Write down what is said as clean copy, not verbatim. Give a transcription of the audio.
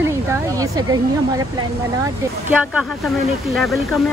नहीं था, ये सडनली हमारा प्लान बना। क्या कहा था मैंने, एक लेवल का मैं।